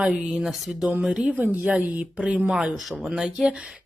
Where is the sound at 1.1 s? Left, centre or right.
Right.